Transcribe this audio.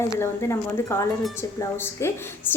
இதில் வந்து நம்ம வந்து காலர் வச்ச ப்ளவுஸ்க்கு.